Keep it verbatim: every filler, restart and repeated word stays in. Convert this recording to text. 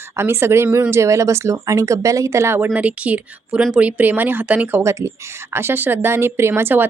आम्ही सगळे मिळून जेवायला बसलो आणि गब्ब्यालाही त्याला आवडणारी खीर, पुरणपोळी प्रेमाने हाताने खाऊ घातली. अशा श्रद्धा आणि प्रेमाच्या.